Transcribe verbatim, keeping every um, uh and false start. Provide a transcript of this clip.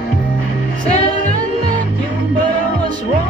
Said I loved you, but I was wrong.